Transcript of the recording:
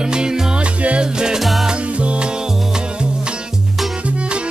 Mis noches velando.